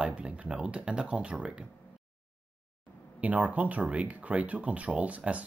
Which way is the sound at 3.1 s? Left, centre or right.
Right.